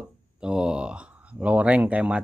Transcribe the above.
Tuh, loreng kayak.